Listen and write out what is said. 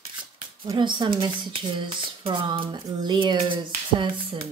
What are some messages from Leo's person?